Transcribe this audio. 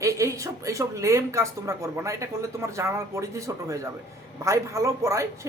এইসব লেম কাজ তোমরা করবো না। এটা করলে তোমার জানার পরিধি ছোট হয়ে যাবে। ভাই ভালো পড়ায়।